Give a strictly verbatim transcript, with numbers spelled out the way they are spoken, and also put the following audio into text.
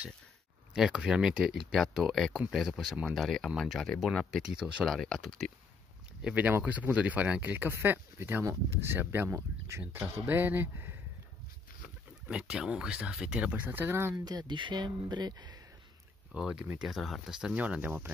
Ecco, finalmente il piatto è completo, possiamo andare a mangiare. Buon appetito solare a tutti. E vediamo a questo punto di fare anche il caffè. Vediamo se abbiamo centrato bene. Mettiamo questa caffettiera abbastanza grande a dicembre. Ho dimenticato la carta stagnola, andiamo a prendere.